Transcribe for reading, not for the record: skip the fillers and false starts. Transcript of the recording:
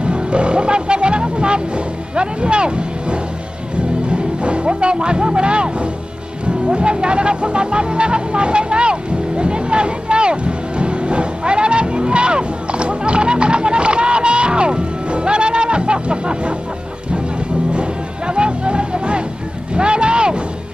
คุณหม่ำเกือบหมดแล้วครับคุณหม่ำเหลือนิดเดียว คุณโหน่งผ่านครึ่งไปแล้ว คุณเท่งใหญ่นะครับคุณหม่ำมาอีกแล้วครับคุณหม่ำไปแล้วอีกนิดเดียวนิดเดียว ไปแล้วแล้วนิดเดียวคุณหม่ำมาแล้วมาแล้วมาแล้วมาแล้วแล้วแล้วแล้วแล้ว อย่าเพิ่งเลยไปเร็วเร็ว